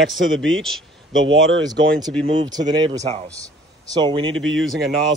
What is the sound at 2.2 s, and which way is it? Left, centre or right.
Speech, centre.